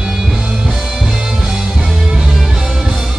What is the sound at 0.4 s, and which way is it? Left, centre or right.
Music, centre.